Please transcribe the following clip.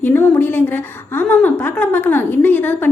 என்னமோ முடியலைங்கிற. ஆமாம்மா பார்க்கலாம் பார்க்கலாம், இன்னும் ஏதாவது.